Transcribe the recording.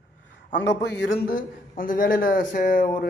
அங்கே போய் இருந்து அந்த வேலையில் ஒரு.